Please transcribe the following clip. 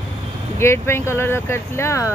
Gate ପାଇଁ colour ଦରକାର ଥିଲା।